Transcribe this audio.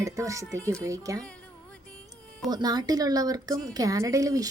അടുത്ത വർഷത്തേക്ക് ഉപയോഗിക്കാം. അപ്പോൾ നാട്ടിലുള്ളവർക്കും കാനഡയിൽ വിഷു.